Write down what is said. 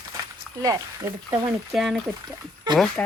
അല്ലേ? എടുത്ത പണിക്കാണ് കുറ്റം.